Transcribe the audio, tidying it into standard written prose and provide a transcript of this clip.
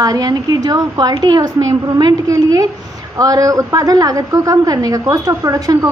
यानी कि जो क्वालिटी है उसमें इम्प्रूवमेंट के लिए और उत्पादन लागत को कम करने का, cost of production को।